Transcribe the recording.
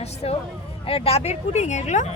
আসছো। এটা ডাবের পুডিং এগুলো।